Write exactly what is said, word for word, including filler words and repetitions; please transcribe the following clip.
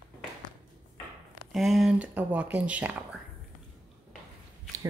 And a walk-in shower.